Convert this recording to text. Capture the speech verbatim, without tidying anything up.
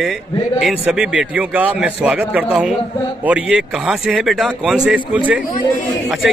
इन सभी बेटियों का मैं स्वागत करता हूं। और ये कहाँ से है बेटा, कौन से स्कूल से? अच्छा।